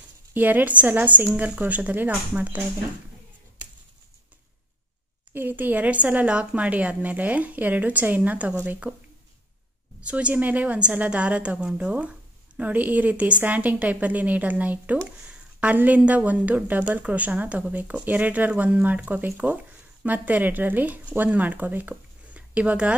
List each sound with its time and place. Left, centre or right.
0.3 s a woman's voice: right
5.3 s a woman's voice: right
10.0 s a woman's voice: centre
15.2 s a sound: right
16.0 s a woman's voice: centre